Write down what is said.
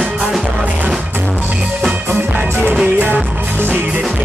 Antonia, Bacheria.